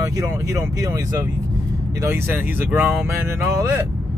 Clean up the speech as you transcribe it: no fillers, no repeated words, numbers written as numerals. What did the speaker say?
He don't pee on himself. You know, he's saying he's a grown man and all that.